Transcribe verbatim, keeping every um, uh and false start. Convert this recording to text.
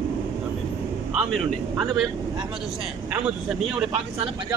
ஆமீர் உன்னே. அந்த பையன் அஹமது ஹுசைன். அஹமது ஹுசைன். நீ அவருடைய பாகிஸ்தான் பஞ்சாப்.